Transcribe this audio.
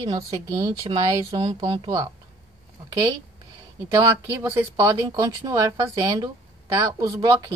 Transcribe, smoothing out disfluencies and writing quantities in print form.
No seguinte, mais um ponto alto, ok? Então, aqui vocês podem continuar fazendo, tá? Os bloquinhos.